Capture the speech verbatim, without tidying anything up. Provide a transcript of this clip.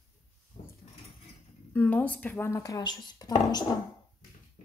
Но сперва накрашусь, потому что...